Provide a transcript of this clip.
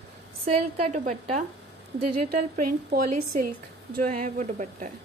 Silk का दुपट्टा, digital print poly silk जो है वो दुपट्टा है।